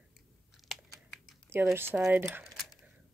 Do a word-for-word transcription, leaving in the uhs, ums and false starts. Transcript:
The other side.